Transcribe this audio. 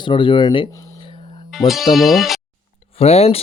చూడండి మొత్తము ఫ్రెండ్స్.